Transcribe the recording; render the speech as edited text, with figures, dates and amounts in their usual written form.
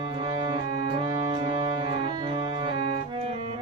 (no speech)